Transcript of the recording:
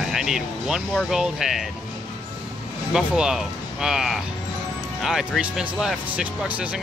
I need one more gold head. Buffalo. All right, 3 spins left. $6 isn't